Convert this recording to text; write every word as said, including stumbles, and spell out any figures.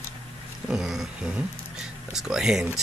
Mm-hmm. Let's go ahead and